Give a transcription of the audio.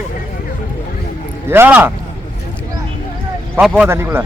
ஏழா பாப்போம் தண்ணிக்குள்ள.